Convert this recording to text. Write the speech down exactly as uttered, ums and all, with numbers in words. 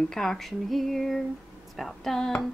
Concoction here. It's about done.